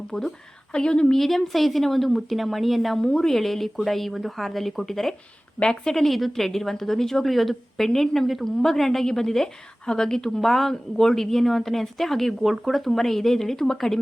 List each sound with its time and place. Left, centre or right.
0.1 s a woman's voice: centre
0.7 s speech: left
1.1 s speech: centre
3.0 s a woman's voice: centre
5.5 s a woman's voice: centre
12.4 s speech: centre